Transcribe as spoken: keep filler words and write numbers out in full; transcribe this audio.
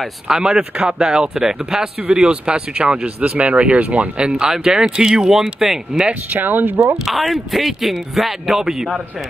I might have copped that L today. The past two videos, the past two challenges, this man right here is one. And I guarantee you one thing. Next challenge, bro, I'm taking that W. Not a chance.